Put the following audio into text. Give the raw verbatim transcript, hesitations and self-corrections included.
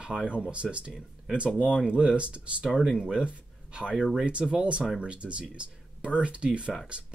High homocysteine. And it's a long list, starting with higher rates of Alzheimer's disease, birth defects,